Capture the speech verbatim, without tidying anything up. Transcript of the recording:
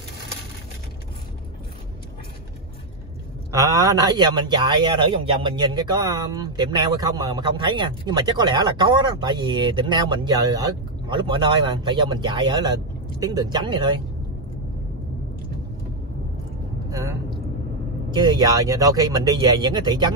À, nãy giờ mình chạy thử vòng vòng mình nhìn cái có tiệm nail hay không mà mà không thấy nha. Nhưng mà chắc có lẽ là có đó, tại vì tiệm nail mình giờ ở mọi lúc mọi nơi mà, tại do mình chạy ở là tuyến đường chánh này thôi. À, chứ giờ đôi khi mình đi về những cái thị trấn.